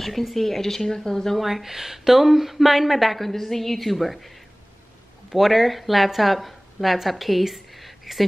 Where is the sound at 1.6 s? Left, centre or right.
Centre.